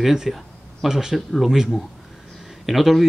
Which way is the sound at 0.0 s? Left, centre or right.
Centre.